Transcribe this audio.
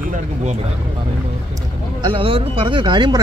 എല്ലാവർക്കും പോകാൻ പറ്റും. അല്ല, അതവരോട് പറഞ്ഞു കാര്യം.